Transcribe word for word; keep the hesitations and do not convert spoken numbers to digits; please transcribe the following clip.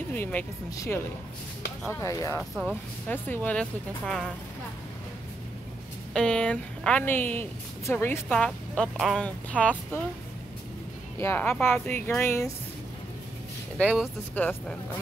To be making some chili. Okay, y'all. So let's see what else we can find. And I need to restock up on pasta. Yeah, I bought these greens. They was disgusting.